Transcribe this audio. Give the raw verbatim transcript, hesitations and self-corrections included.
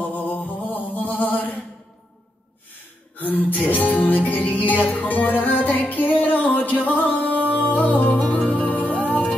Antes tú me querías como ahora te quiero yo.